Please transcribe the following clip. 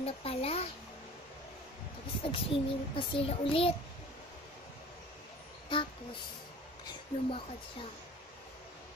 Na pala. Tapos nag-swimming pa sila ulit. Tapos, lumakad siya.